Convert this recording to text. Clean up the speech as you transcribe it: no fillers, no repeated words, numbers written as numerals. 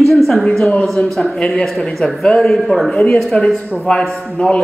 Regions and regionalisms and area studies are very important. Area studies provides knowledge.